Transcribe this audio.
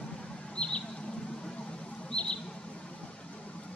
(no speech)